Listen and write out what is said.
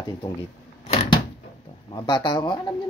Natin tong gate. Ito. Mga bata, alam niyo.